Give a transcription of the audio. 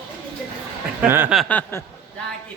ยากิ